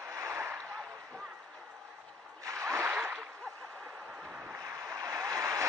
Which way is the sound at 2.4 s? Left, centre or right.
Right.